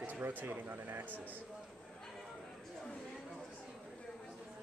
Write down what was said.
It's rotating on an axis.